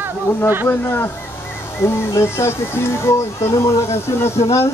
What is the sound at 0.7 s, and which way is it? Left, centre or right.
Speech, left.